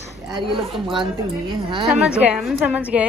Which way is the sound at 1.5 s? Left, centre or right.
Centre.